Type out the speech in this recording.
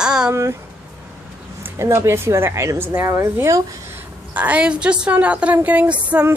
And there'll be a few other items in there I'll review. I've just found out that I'm getting some